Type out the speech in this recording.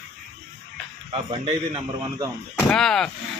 ఆ బండి అయితే నెంబర్ 1గా ఉంది.